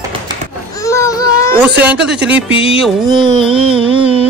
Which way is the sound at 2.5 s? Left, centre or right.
Centre.